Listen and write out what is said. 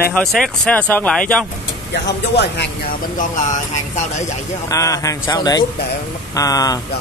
Này hơi xét sơn lại chứ không? Dạ không chú ơi, hàng bên con là hàng sao để vậy chứ không. À, hàng sao để. À. Dạ.